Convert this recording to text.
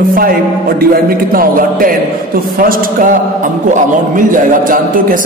5 और डिवाइड में कितना होगा 10। तो फर्स्ट का हमको अमाउंट मिल जाएगा। आप जानते हो कैसे।